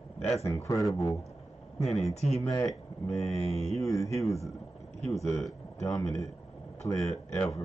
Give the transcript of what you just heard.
That's incredible. Man, and T-Mac, man, he was a dominant player ever.